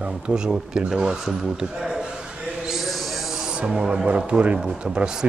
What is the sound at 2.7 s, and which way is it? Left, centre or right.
Owl, centre.